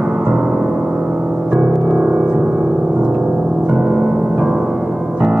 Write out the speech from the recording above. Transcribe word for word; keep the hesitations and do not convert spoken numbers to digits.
(no speech)